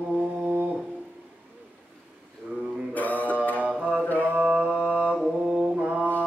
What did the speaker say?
등가하자 공아.